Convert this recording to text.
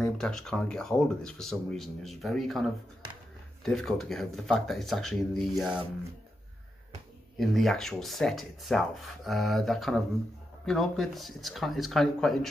Able to actually kind of get hold of this for some reason. It was very kind of difficult to get hold of. The fact that it's actually in the actual set itself, that kind of, you know, it's kind of quite interesting.